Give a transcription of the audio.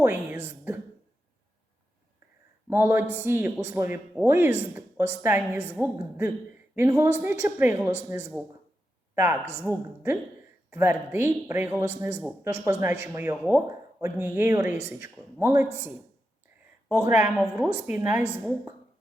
Поїзд. Молодці, у слові "поїзд" останній звук Д. Він голосний чи приголосний звук? Так, звук Д твердий приголосний звук. Тож позначимо його однією рисочкою. Молодці. Пограємо в гру "Спіймай звук".